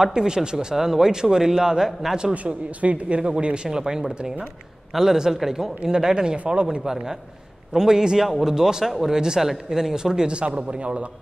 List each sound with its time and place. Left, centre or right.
0.0 s a man's voice: centre
2.3 s speech: right
4.9 s a man's voice: centre
6.8 s a man's voice: centre